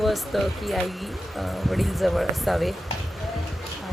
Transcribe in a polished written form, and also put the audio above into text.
असतं की आई वडील जवळ असावे.